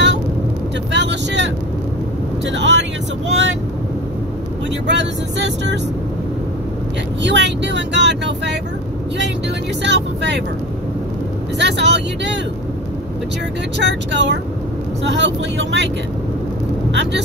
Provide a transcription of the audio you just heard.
To fellowship, to the audience of one, with your brothers and sisters. You ain't doing God no favor. You ain't doing yourself a favor. Because that's all you do. But you're a good churchgoer, so hopefully you'll make it. I'm just